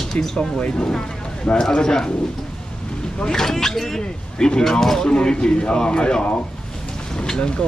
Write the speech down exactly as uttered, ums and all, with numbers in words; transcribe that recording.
轻松为主。来，阿个啥？鱼皮。鱼皮哦，虱目鱼皮啊，还有。能够。